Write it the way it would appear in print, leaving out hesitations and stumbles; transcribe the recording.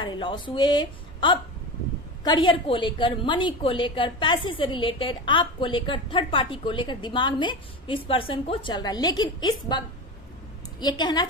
Loss हुए। अब career को लेकर, मनी को लेकर, पैसे से रिलेटेड, आपको लेकर, थर्ड पार्टी को लेकर दिमाग में इस पर्सन को चल रहा है। लेकिन इस वक्त ये कहना